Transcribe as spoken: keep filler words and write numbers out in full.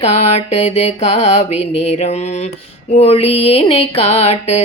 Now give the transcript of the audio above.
காட்டுது காவி நிறம், ஒளியினை காட்டு.